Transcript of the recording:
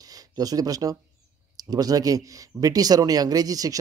જો શું છે પ્રશ્ન? પ્રશ્ન કે બ્રિટિશરોને અંગ્રેજી શિક્ષણ.